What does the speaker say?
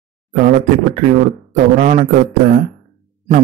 காலத்தை பற்றிய ஒரு தவறான கருத்தை.